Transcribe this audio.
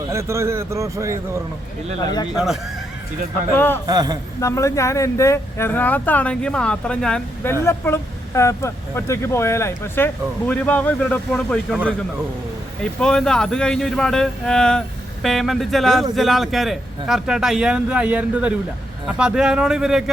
അല്ല, എത്ര വർഷമായി ഇത് പറഞ്ഞു? അപ്പോ ഞാൻ എന്റെ എറണാകുളത്താണെങ്കിൽ മാത്രം ഞാൻ വല്ലപ്പോഴും ഒറ്റയ്ക്ക് പോയാലായി. പക്ഷെ ഭൂരിഭാഗം ഇവരുടെ ഒപ്പമാണ് പോയിക്കൊണ്ടിരിക്കുന്നത്. ഇപ്പോ എന്താ, അത് കഴിഞ്ഞ് ഒരുപാട് പേയ്മെന്റ് ചില ചില ആൾക്കാര് കറക്റ്റായിട്ട് 5000 രൂപ 5000 രൂപ തരൂല. അപ്പൊ അത് കാരണമാണ് ഇവരെയൊക്കെ.